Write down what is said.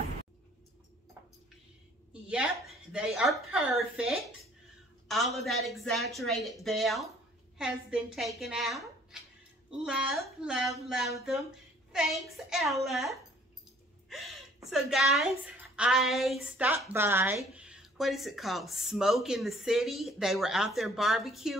Yep, they are perfect. All of that exaggerated bell has been taken out. Love, love, love them. Thanks, Ella. So guys, I stopped by, what is it called? Smoke in the City. They were out there barbecuing.